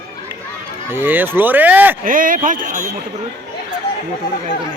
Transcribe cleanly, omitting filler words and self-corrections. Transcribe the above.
ए, slow रे. ए, fast. अरे, मोठं बरोबर, मोठं बरोबर काय नाही.